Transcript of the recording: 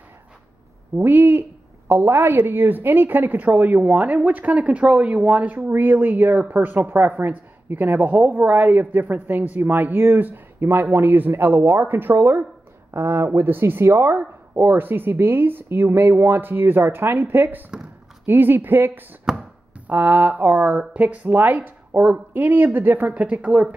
We allow you to use any kind of controller you want, and which kind of controller you want is really your personal preference. You can have a whole variety of different things you might use. You might want to use an LOR controller with the CCR or CCBs. You may want to use our Tiny Pix, Easy Pix, our Pix Lite, or any of the different particular